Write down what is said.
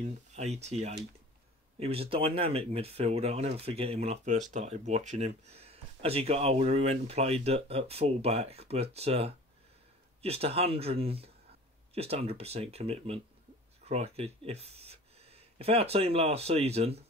1988. He was a dynamic midfielder. I'll never forget him when I first started watching him. As he got older, he went and played at full-back, but just 100% commitment. Crikey. If our team last season